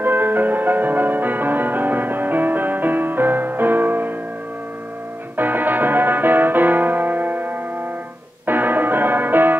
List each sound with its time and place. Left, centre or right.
0.0 s music: right
5.4 s music: right